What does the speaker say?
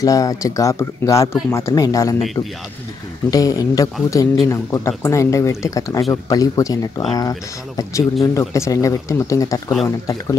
ఇట్లా వచ్చే గార్పుకు మాత్రమే ఎండాలన్నట్టు. అంటే ఎండకు ఎండినాకో టక్కున ఎండ పెడితే కథం, అవి పలిగిపోతాయి అన్నట్టు. ఆ పచ్చి నుండి ఒకటేసారి ఎండ పెడితే మొత్తం ఇంకా తట్టుకోలేము అన్నట్టు.